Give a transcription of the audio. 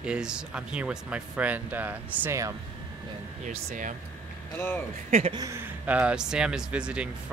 Is I'm here with my friend Sam, and here's Sam. Hello. Sam is visiting.